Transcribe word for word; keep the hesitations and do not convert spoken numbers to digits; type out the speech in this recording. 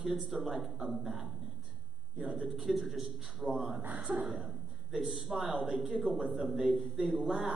Kids, they're like a magnet. You know, the kids are just drawn to them. They smile, they giggle with them, they, they laugh.